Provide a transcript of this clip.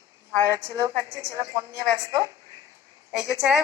আর ছেলেও খাচ্ছে, ছেলে ফোন নিয়ে ব্যস্ত। এই যে ছেলে।